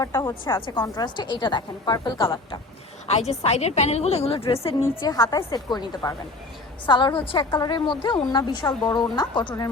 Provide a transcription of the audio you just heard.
হচ্ছে আছে কন্ট্রাস্টে। এইটা দেখেন পার্পল কালারটা। আর এই যে সাইডের প্যানেলগুলো, এগুলো ড্রেসের নিচে হাতায় সেট করে নিতে পারবেন। সালোয়ার হচ্ছে এক কালারের মধ্যে, ওড়না বিশাল বড় ওড়না কটনের।